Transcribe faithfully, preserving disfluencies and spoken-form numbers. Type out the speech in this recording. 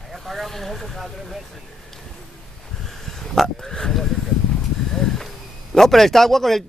Allá pagamos nosotros cada tres meses. Ah. No, pero esta agua con el,